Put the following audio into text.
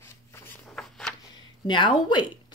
Now wait.